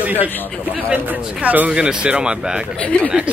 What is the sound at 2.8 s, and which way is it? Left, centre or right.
Speech, left.